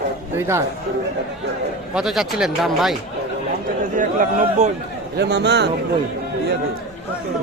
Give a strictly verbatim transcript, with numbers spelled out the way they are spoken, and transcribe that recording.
দুই দাঁত। কত চাচ্ছিলেন দাম ভাই? এক লাখ নব্বই। রে মামা। নব্বই।